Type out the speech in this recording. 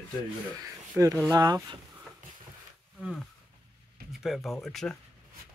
Bit of love. There's a bit of voltage there.